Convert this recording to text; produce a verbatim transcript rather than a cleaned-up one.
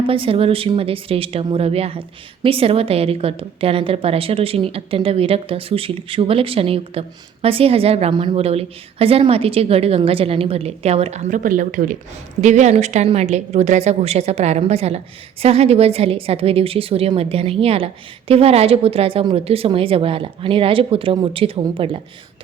आपण सर्व ऋषींमध्ये श्रेष्ठ मुरबी आहात. मी सर्व तयारी करतो. त्यानंतर पराशर ऋषींनी अत्यंत विरक्त, सुशील, शुभलक्षणयुक्त असे हजार ब्राह्मण बोलवले. हजार मातीचे घट गंगाजलाने भरले. त्यावर आम्रपल्लव ठेवले. दिव्य अनुष्ठान मांडले. रुद्राचा घोषाचा प्रारंभ झाला. सहा दिवस झाले. सातवे दिवशी सूर्य मध्यान्ही आला. तेव्हा राजपुत्राचा मृत्यूसमय जवळ आला आणि राजपुत्र मूर्छित होऊन पडला.